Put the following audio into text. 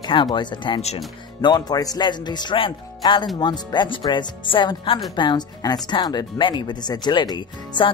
Cowboys' attention. Known for his legendary strength, Allen once bench pressed 700 pounds and astounded many with his agility.